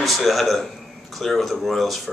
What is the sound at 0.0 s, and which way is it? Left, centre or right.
A man's voice, centre.